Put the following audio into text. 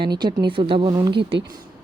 आणि चटणीसुद्धा बनवून घेते.